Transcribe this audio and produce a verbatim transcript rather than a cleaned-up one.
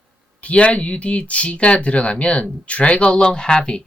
드러그가 들어가면 drag along heavy.